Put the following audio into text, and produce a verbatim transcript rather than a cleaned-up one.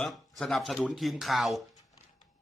สนับสนุนทีมข่าว